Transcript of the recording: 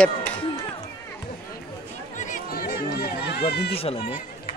गरिदिन्थिस् होला नि।